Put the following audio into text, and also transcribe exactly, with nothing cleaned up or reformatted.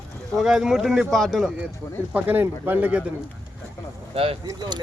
ఒక ఐదు ముట్టుంది పాటలు ఇది పక్కనే బండ్లకి ఎత్తండి.